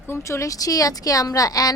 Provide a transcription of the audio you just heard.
চলে এসেছি আজকে আমরা।